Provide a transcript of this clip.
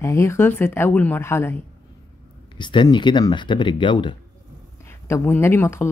اهي خلصت أول مرحلة اهي. استني كده اما اختبر الجودة. طب والنبي ما.